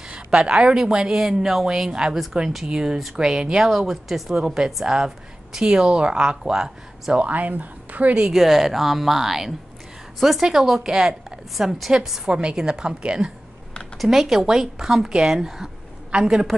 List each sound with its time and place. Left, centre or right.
0.1 s speech: centre
7.2 s speech: right
8.3 s speech: centre
12.3 s speech: centre
13.9 s speech: centre